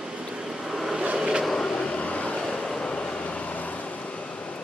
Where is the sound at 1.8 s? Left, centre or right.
Left.